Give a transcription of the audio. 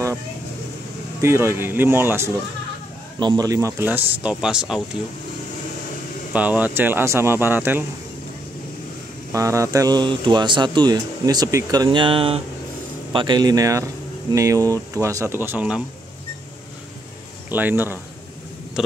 Piro iki? 15 lur. Nomor 15 Topaz Audio. Bawa CLA sama Paratel. Paratel 21 ya. Ini speakernya pakai linear Neo 2106 liner.